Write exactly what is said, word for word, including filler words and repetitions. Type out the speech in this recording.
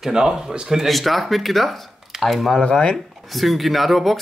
Genau, es könnte stark mitgedacht. Einmal rein. Synginator-Box.